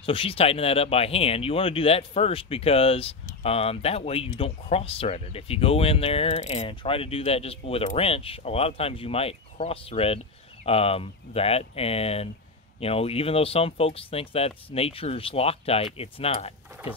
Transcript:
So she's tightening that up by hand. You want to do that first because that way you don't cross-thread it. If you go in there and try to do that just with a wrench, a lot of times you might cross-thread that. And, you know, even though some folks think that's nature's Loctite, it's not. Because